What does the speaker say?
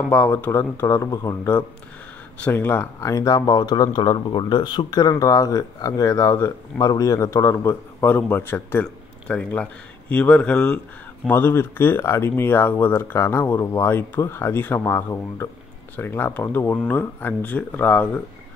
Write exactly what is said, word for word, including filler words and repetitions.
பாவத்துடன் தொடர்பு கொண்டு, சரிங்களா, ஐந்தாம் பாவத்துடன் தொடர்பு கொண்டு சுக்கிரன் ராகு அங்கே ஏதாவது மறுபடியும் அங்கே தொடர்பு வரும் பட்சத்தில், சரிங்களா, இவர்கள் மதுவிற்கு அடிமையாகுவதற்கான ஒரு வாய்ப்பு அதிகமாக உண்டு. சரிங்களா? அப்போ வந்து ஒன்று அஞ்சு ராகு.